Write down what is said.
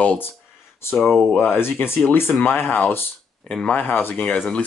So as you can see, at least in my house again, guys, at least